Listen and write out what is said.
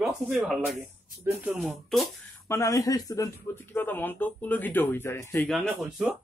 খুবেই ভাল লাগে। ষ্টুডেণ্টৰ মনটো মানে আমি সেই ষ্টুডেণ্টৰ প্ৰতি কিবা এটা মনটো পুলকিত হৈ যায়, সেইকাৰণে কৈছো।